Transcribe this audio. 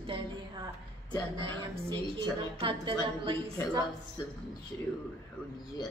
عليها. هنايا مسكينه قادرة الله يستر. السبت نشريو حويجات.